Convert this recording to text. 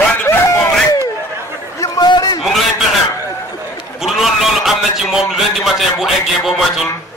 Ànd ak moom rek mu ngi lay pexeel. Bu dul woon loolu am na ci moom lundi matin bu eggee boo moytul.